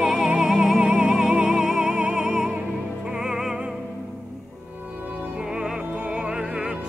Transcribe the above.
That I